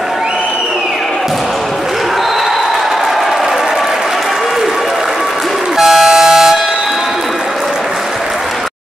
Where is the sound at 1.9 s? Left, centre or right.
Centre.